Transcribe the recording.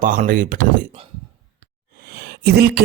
நடைபெற்றது. இதில்.